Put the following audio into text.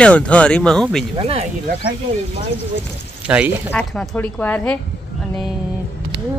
થોરીમાં હું બીજું? ના, એ લખાઈ ગયું. હા, ઈ. 8માં થોડીક વાર હે અને.